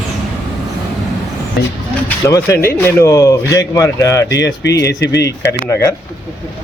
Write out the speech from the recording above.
నమస్తే అండి, నేను విజయ్ కుమార్, డిఎస్పి, ఏసీబీ కరీంనగర్.